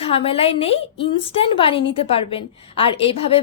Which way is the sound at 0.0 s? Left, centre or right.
Centre.